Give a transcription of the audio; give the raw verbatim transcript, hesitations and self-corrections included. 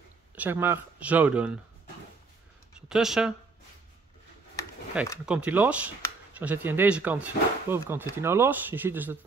Zeg maar zo doen. Zo tussen. Kijk, dan komt hij los. Zo zit hij aan deze kant, bovenkant zit hij nou los. Je ziet dus dat